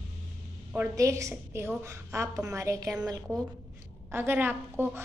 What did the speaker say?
और देख सकते हो आप हमारे कैमल को। अगर आपको।